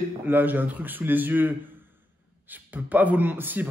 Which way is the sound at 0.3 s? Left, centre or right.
Centre.